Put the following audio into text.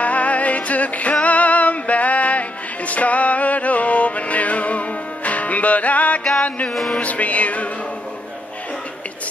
To come back and start over new. But I got news for you. It's